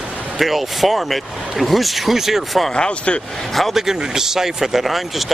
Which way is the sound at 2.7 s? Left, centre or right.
Left.